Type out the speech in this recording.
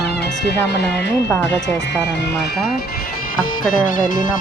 శ్రీరామనవమి బాగా చేస్తారనమాట. అక్కడ వెళ్ళిన.